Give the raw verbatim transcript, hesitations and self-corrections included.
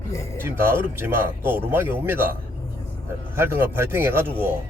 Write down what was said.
지금 다 어렵지만 또 오르막이 옵니다. 하여튼간 파이팅 해가지고.